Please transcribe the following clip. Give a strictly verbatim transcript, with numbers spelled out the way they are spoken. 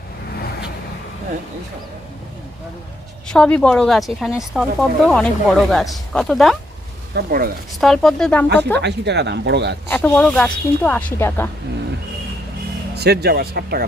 সবই বড় গাছ এখানে, স্থলপদ্ম অনেক বড় গাছ। কত দাম? সব বড় গাছ। স্থলপদ্মের দাম কত? আশি টাকা দাম, বড় গাছ। এত বড় গাছ কিন্তু আশি টাকা। সেট যাওয়া ষাট টাকা।